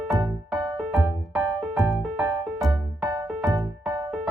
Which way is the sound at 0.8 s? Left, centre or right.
Centre.